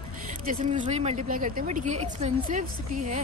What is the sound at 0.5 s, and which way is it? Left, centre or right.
Speech, right.